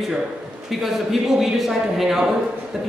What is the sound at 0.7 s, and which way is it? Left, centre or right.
A man's voice, centre.